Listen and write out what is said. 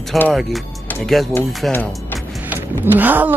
Target, and guess what we found?